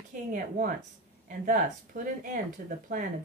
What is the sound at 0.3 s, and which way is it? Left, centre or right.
A woman's voice, right.